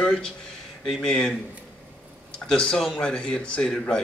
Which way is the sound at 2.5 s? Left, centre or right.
Centre.